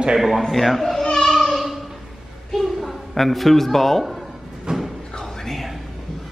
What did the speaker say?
Table on. Yeah. And foosball. It's cold in here.